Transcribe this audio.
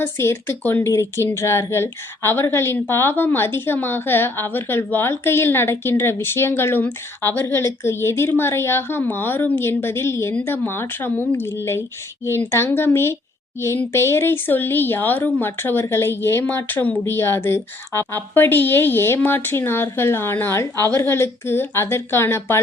சேர்த்து கொண்டிருக்கின்றார்கள். அவர்களின் பாவம் அதிகமாக அவர்கள் வாழ்க்கையில் நடக்கின்ற விஷயங்களும் அவர்களுக்கு எதிர்மறையாக மாறும் என்பதில் எந்த மாற்றமும் இல்லை. என் தங்கமே, என் பெயரை சொல்லி யாரும் மற்றவர்களை ஏமாற்ற முடியாது. அப்படியே ஏமாற்றினார்கள் ஆனால் அவர்களுக்கு அதற்கான